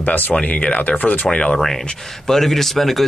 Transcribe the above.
Best one you can get out there for the $20 range. But if you just spend a good